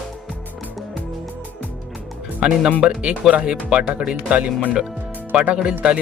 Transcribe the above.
आणि नंबर 1वर आहे पाटाकडील तालीम मंडळ. पाटाकडील तालीम.